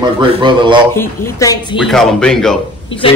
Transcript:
My great brother-in-law. He thinks he. We call him Bingo.